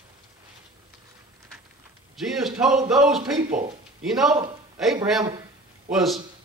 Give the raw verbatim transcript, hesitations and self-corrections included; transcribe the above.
Jesus told those people, you know, Abraham was